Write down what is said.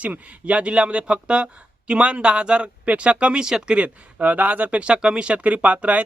या जिल्ह्यामध्ये फक्त किमान 10,000 पेक्षा कमी शेतकरी आहेत, 10,000 पेक्षा कमी शेतकरी पात्र आहेत.